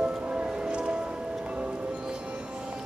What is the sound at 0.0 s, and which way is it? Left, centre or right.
Music, right.